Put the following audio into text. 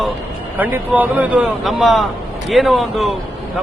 ಖಂಡಿತವಾಗಲೂ ಇದು ನಮ್ಮ ಏನು ಒಂದು.